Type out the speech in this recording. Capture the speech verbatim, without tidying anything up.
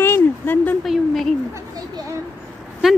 Main. Nandun pa yung main. A T M.